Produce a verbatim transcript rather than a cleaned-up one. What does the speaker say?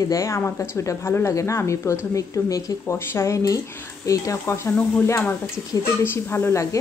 দেয়, আমার কাছে ওটা ভালো লাগে না। আমি প্রথমে একটু মেখে কষায় নিই, এইটা কষানো হলে আমার কাছে খেতে বেশি ভালো লাগে।